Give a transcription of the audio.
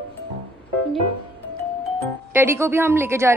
Teddy को भी हम लेके जा रहे।